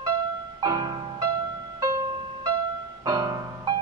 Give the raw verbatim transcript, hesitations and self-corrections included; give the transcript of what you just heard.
(no speech)